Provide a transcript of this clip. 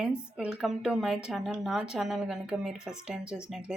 Friends, welcome to my channel. నా channel కనుక మీరు ఫస్ట్ టైం చూసినట్లయితే.